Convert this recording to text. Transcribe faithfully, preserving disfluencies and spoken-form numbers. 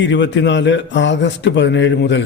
ഇരുപത്തിനാല് ആഗസ്റ്റ് പതിനേഴ് മുതൽ.